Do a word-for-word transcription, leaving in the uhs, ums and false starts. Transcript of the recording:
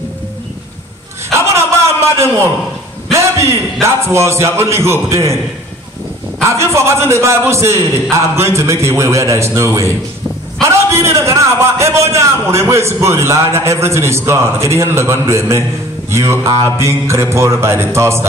Ọ bụ na mgbe mmadụ nwụrụ, maybe that was your only hope then. Have you forgotten the Bible said, "I am going to make a way where there is no way"? Mana obi niile ga na-agba ebe onye a nwụrụ, enwe ezigbo olileanya, everything is gone. Kedu ihe nnọkọ ndụ eme? You are being crippled by the thoughts.